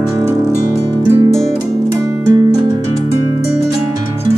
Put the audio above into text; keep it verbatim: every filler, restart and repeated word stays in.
(no speech)